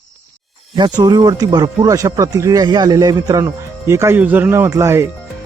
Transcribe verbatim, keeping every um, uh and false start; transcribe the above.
ह्या चोरीवरती भरपूर अशा प्रतिक्रियाही आलेल्या आहे मित्रांनो. एका युजरनं म्हटलं आहे.